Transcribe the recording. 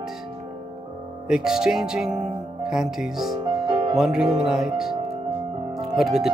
Exchanging panties, wandering in the night, what with the